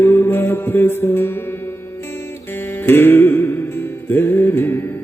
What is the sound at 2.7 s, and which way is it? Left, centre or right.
Music, left.